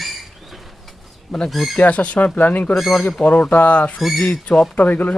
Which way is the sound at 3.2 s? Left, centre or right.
Left.